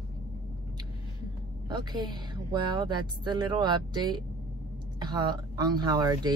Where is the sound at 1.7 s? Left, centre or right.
Centre.